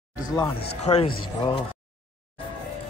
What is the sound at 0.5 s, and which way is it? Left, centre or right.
A man's voice, centre.